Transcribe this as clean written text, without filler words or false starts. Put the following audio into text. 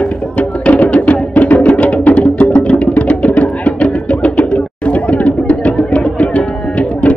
(no speech)